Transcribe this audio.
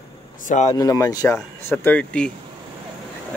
Sa ano naman siya, sa 30.